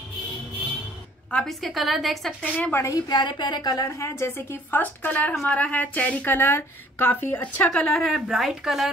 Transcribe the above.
आप इसके कलर देख सकते हैं, बड़े ही प्यारे प्यारे कलर हैं। जैसे कि फर्स्ट कलर हमारा है चेरी कलर, काफी अच्छा कलर है, ब्राइट कलर।